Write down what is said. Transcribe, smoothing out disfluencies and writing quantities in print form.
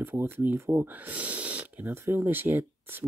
4, 3, 4. Cannot feel this yet.